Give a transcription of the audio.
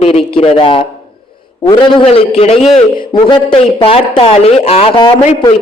இருக்கிறதா? உறவுகளுக்கிடையே முகத்தை பார்த்தாலே ஆகாமல் போய்.